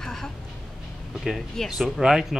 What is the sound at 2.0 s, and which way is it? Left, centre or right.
Speech, centre.